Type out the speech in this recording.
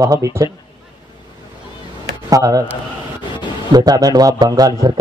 ᱦᱚᱸ ᱢᱤᱫᱴᱷᱮᱱ᱾ ᱟᱨ ᱢᱮᱛᱟᱜ ᱢᱮ ᱱᱚᱣᱟ ᱵᱟᱝᱜᱟᱞ ᱡᱷᱟᱲᱠᱷᱚᱸᱰ᱾